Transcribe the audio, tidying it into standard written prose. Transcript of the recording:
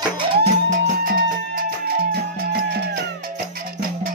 (no speech)